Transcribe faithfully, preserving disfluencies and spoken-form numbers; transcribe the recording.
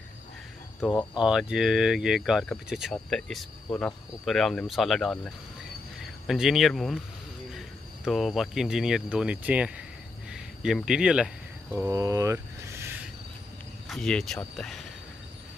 तो आज ये घर का पीछे छत है, इसको ना ऊपर हमने मसाला डालना है। इंजीनियर मून, तो बाकी इंजीनियर दो नीचे हैं। ये मटेरियल है और ये छत है।